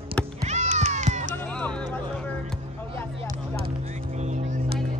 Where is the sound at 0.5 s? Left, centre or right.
Right.